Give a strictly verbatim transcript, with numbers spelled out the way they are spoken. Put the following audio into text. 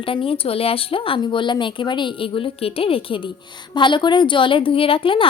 নিয়ে চলে আসলো। আমি বললাম একেবারে এগুলো কেটে রেখে দিই, ভালো করে জলে ধুয়ে রাখলে না।